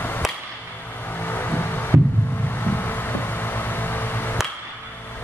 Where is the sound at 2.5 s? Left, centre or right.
Left.